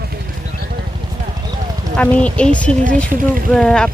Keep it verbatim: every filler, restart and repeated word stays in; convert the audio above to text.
আমি এই সিরিজে শুধু।